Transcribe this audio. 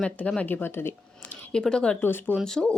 మెత్తగా మగ్గిపోతుంది. ఇప్పుడు ఒక 2 స్పూన్స్.